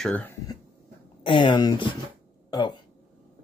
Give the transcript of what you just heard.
And, oh.